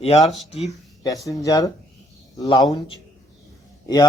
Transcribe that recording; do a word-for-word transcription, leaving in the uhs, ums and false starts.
Air strip, passenger lounge, air.